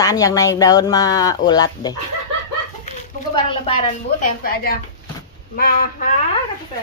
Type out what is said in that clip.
Yang naik daun mah ulat deh. Buku barang lebaran, Bu, tempe aja mahal kata saya.